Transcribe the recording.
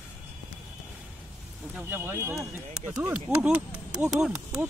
उठ जा, उठ जा भाई, उठ जा। सुन। उठ, उठ, उठ, उठ, उठ।